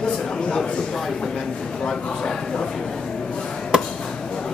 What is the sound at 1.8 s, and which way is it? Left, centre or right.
Speech, centre.